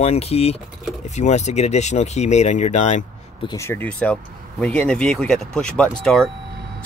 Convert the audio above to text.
One key. If you want us to get additional key made on your dime, we can sure do so. When you get in the vehicle, you got the push button start.